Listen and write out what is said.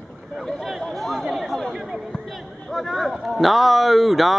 No, no.